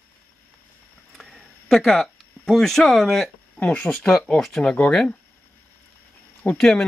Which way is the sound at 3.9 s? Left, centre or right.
Centre.